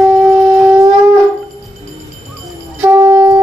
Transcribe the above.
(no speech)